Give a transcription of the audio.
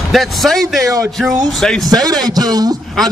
That say they are Jews. They say they Jews. I